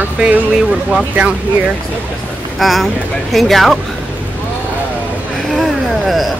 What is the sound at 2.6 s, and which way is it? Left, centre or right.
Speech, centre.